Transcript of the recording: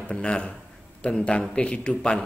Benar tentang kehidupan.